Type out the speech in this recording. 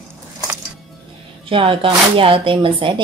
Rồi còn bây giờ thì mình sẽ